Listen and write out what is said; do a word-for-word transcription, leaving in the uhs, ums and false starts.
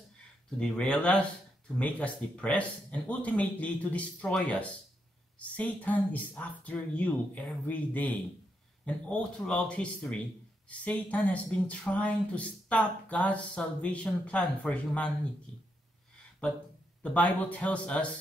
to derail us, to make us depressed, and ultimately to destroy us. Satan is after you every day. And all throughout history, Satan has been trying to stop God's salvation plan for humanity. But the Bible tells us